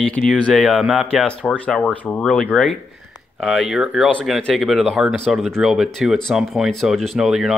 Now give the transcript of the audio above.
You could use a MAPP gas torch. That works really great. You're also going to take a bit of the hardness out of the drill bit too at some point, so just know that you're not